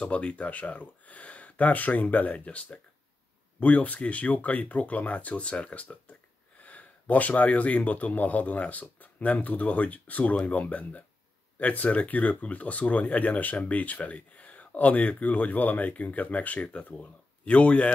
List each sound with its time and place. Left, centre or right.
0.0 s a man's voice: left